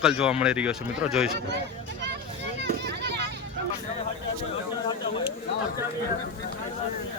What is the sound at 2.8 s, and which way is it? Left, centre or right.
Children playing, right.